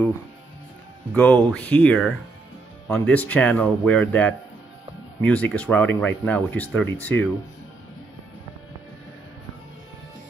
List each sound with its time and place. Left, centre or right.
1.1 s speech: centre